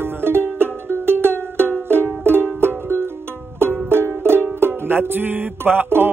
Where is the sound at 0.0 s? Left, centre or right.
Right.